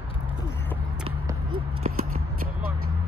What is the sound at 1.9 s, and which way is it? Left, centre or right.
Shuffling cards, right.